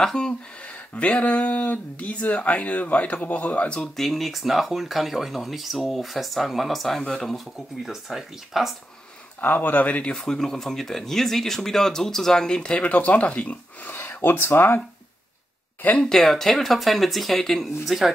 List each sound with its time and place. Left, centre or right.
0.0 s speech: centre
0.6 s speech: left
3.6 s speech: centre
3.9 s speech: centre
7.5 s speech: centre
9.4 s speech: left
10.1 s speech: centre
12.8 s speech: left
14.2 s speech: left
16.0 s speech: centre